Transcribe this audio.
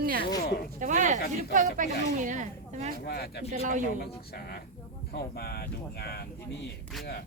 เนี่ย แต่ว่ายูทูบเบอร์ก็ไปกับลุงอยู่นะใช่ไหม ว่าจะมี แต่เราอยู่ น้องๆนักศึกษาเข้ามาดูงานที่นี่เพื่อ